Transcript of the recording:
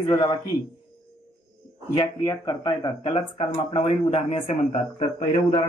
वजाबाकी या क्रिया करता येतात, त्यालाच कालमापनावरील उदाहरणे असे म्हणतात. तर पहिलं उदाहरण.